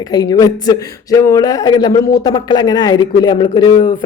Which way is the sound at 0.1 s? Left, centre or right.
Centre.